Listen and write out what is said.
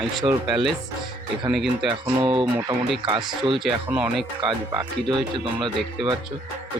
Mysore palace. এখানে কিন্তু এখনও মোটামুটি কাজ চলছে, এখনও অনেক কাজ বাকি রয়েছে, তোমরা দেখতে পাচ্ছ। তো।